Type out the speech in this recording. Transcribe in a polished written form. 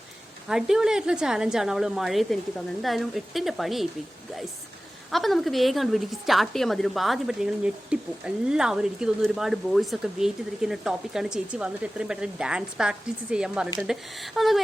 അടിപൊളിയായിട്ടുള്ള ചാലഞ്ചാണ് അവൾ മഴയത്ത് എനിക്ക് തന്നത്. എന്തായാലും എട്ടിന്റെ പണിയായിപ്പോയി ഗൈസ്. അപ്പം നമുക്ക് വേഗം വീഡിയോ സ്റ്റാർട്ട് ചെയ്യാം. അതിന് മുമ്പ് ആദ്യം പറ്റി നിങ്ങൾ ഞെട്ടിപ്പോവും എല്ലാവരും. എനിക്ക് തോന്നുന്നു ഒരുപാട് ബോയ്സൊക്കെ വെയിറ്റ് ചെയ്തിരിക്കുന്ന ടോപ്പിക്കാണ്. ചേച്ചി വന്നിട്ട് എത്രയും പെട്ടെന്ന് ഡാൻസ് പ്രാക്ടീസ് ചെയ്യാൻ പറഞ്ഞിട്ടുണ്ട്. അപ്പോൾ നമുക്ക്.